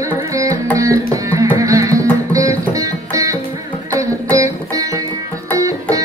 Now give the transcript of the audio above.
(no speech)